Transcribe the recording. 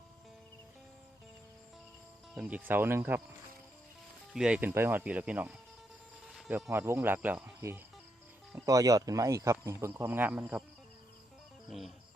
เบิ่งอีกเสาหนึ่งครับ เลื่อยขึ้นไปฮอดพี้แล้วพี่น้อง เกือบฮอดวงหลักแล้วพี่ ต่อยอดขึ้นมาอีกครับ นี่เบิ่งความงามมันครับ นี่